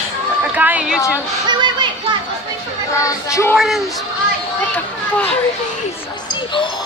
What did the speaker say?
A guy on YouTube. Wait, wait, wait, guys, let's wait for my Jordans! What the fuck?